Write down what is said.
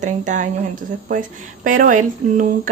30 años, entonces pues, pero él nunca.